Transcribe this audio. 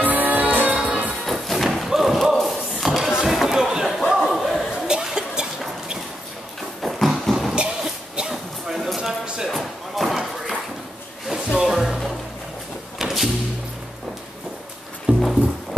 Whoa, whoa! Look at safety over there. Whoa, there. All right, no time for sitting. I'm on my break. Break's over.